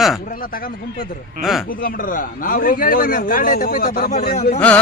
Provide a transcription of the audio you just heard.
ಊರೆಲ್ಲ ತಗೊಂಡ್ ಗುಂಪಿದ್ರು. ಕೂತ್ಕೊಂಡ್ಬಿಟ್ರ ನಾವು. ಬರ್ಬೇಡ್ರಿ ಅಂತ.